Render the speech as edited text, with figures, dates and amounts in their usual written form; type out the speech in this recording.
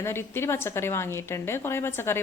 ഒരു ഇത്തിരി പച്ചക്കറി വാങ്ങിയിട്ടുണ്ട്. കുറേ പച്ചക്കറി.